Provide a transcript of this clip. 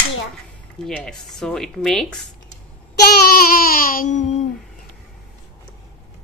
Here. Yes, so it makes 10.